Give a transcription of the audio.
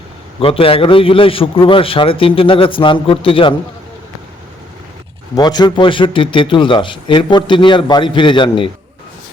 গত 11ই জুলাই শুক্রবার 3:30 নাগাদ স্নান করতে যান বছর 65 তেতুল দাস। এরপর তিনি আর বাড়ি ফিরে যাননি।